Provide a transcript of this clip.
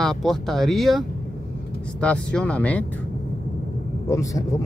Portaria, estacionamento. Vamos.